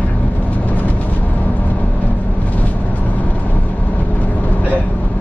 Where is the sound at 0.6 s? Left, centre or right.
Left.